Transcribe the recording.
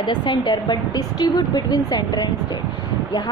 The center but distribute between center and state. यहाँ।